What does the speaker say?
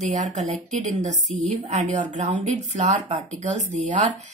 They are collected in the sieve, and your grounded flour particles, they are